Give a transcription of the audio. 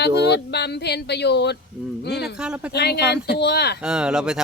พืชบำเพ็ญประโยชน์ นี่นะคะเราไป รายงานตัว เออเราไปท